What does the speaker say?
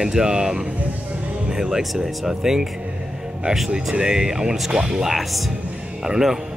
And I'm gonna hit legs today. So I think actually today I want to squat last. I don't know.